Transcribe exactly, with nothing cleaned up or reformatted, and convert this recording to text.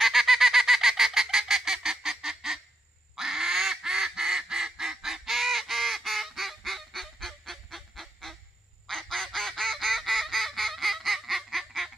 (no speech)